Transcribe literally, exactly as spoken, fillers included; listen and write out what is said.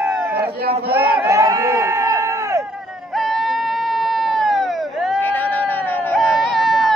Persiapan.